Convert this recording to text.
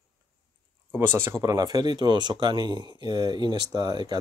Όπως σας έχω προαναφέρει, το σοκάνι είναι στα